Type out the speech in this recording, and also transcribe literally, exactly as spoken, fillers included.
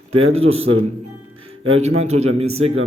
Değerli dostlarım, Ercüment Hocam Instagram